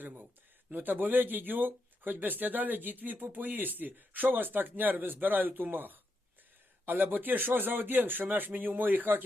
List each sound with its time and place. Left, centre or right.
0.0 s speech: right